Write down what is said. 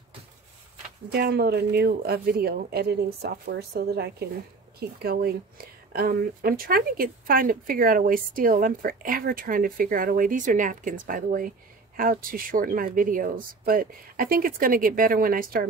Download a new video editing software so that I can keep going. I'm trying to figure out a way still. I'm forever trying to figure out a way. These are napkins, by the way, how to shorten my videos. But I think it's going to get better when I start.